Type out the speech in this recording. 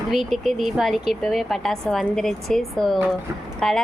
வீட்டுக்கு தீபாவளிக்கு இப்போவே பட்டாசு வந்துருச்சு. ஸோ.